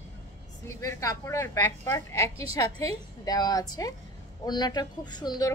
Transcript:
স্লিভের কাপড় আর back part একই সাথেই দেওয়া আছে। ওড়নাটা খুব সুন্দর।